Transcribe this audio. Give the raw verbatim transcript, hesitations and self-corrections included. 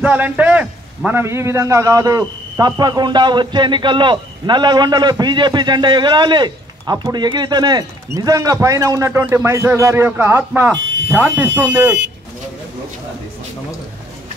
అంటే మనం ఈ విధంగా కాదు, తప్పకుండా వచ్చే ఎన్నికల్లో నల్లగొండలో బీజేపీ జెండా ఎగరాలి. అప్పుడు ఎగిరితేనే నిజంగా పైన ఉన్నటువంటి మహేశ్వర్ గారి యొక్క ఆత్మ శాంతిస్తుంది.